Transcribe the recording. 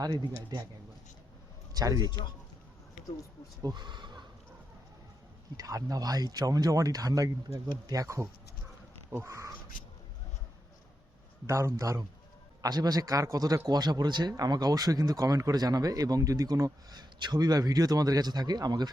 আর এদিকে আয়, দেখ একবার চারিদিকে। উফ, কি ঠান্ডা ভাই, জমজমাটি ঠান্ডা কিন্তু, একবার দেখো। ওহ, দারুণ দারুণ। আশেপাশে কার কতটা কুয়াশা পড়েছে আমাকে অবশ্যই কিন্তু কমেন্ট করে জানাবে, এবং যদি কোনো ছবি বা ভিডিও তোমাদের কাছে থাকে আমাকে।